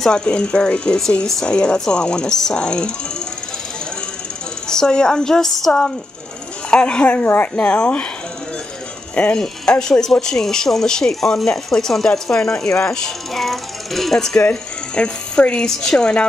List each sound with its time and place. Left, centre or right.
0.0 s speech: centre
4.6 s speech: centre
6.7 s speech: left
9.1 s speech: left
9.4 s speech: centre
14.3 s speech: left